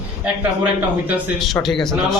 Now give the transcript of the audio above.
একটা পর একটা হইতাছে। সঠিক আছে। মানে আল্লাহ।